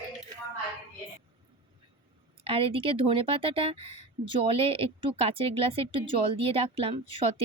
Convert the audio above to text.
আর এদিকে ধনে পাতাটা জলে একটু কাচের গ্লাসে একটু জল দিয়ে রাখলাম সতেজ।